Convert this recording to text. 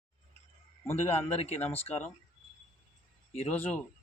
ముందుగా అందరికీ నమస్కారం. ఈరోజు